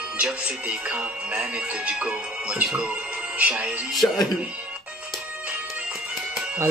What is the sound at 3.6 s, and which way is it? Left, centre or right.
Speech, right.